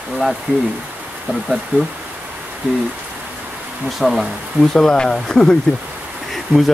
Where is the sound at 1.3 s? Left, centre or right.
Centre.